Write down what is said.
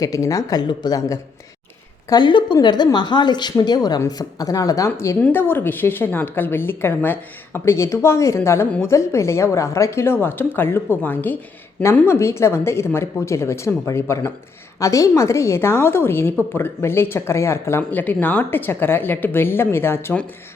கேட்டிங்கன்னா கல்லுப்பு தாங்க. கல்லுப்புங்கிறது மகாலட்சுமியுடைய ஒரு அம்சம். அதனால தான் எந்த ஒரு விசேஷ நாட்கள், வெள்ளிக்கிழமை அப்படி எதுவாக இருந்தாலும் முதல் வேலையாக ஒரு அரை கிலோவாச்சும் கல்லுப்பு வாங்கி நம்ம வீட்டில் வந்து இது மாதிரி பூஜையில் வச்சு நம்ம வழிபடணும். அதே மாதிரி ஏதாவது ஒரு இனிப்பு பொருள், வெள்ளை சர்க்கரையாக இருக்கலாம், இல்லாட்டி நாட்டு சர்க்கரை, இல்லாட்டி வெல்லம் ஏதாச்சும்.